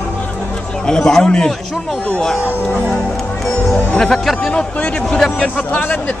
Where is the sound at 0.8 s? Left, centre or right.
Centre.